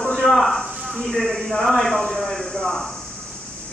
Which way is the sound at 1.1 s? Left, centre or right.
Centre.